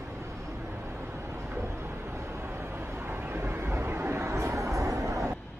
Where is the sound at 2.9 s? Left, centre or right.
Right.